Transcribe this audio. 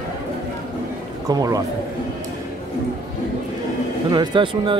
Cómo lo hacen. Bueno, esta es una